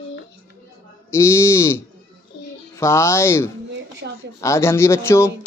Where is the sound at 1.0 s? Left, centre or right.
Centre.